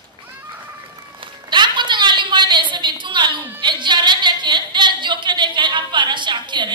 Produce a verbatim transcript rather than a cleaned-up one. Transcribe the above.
Da kutenga limane sebi tungalu e jare deke de joke deke apara shakere.